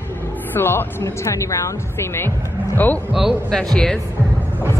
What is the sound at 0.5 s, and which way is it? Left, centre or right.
A woman's voice, left.